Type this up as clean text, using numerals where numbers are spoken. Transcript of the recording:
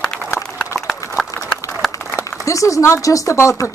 This is not just about